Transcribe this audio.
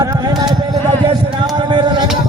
Time అయిపోయింది, దయచేసి రావాలి మీరు.